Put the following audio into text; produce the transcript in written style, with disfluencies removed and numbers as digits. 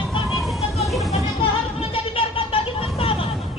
Kau diizinkan Tuhan hidupkan, engkau harus menjadi berkat bagi sesama.